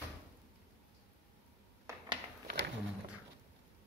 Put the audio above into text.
Вот.